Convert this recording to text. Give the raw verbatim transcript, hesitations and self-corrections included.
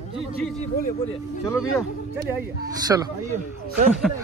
जी जी जी बोलिए बोलिए। चलो भैया, चलिए आइए। चलो। आइए।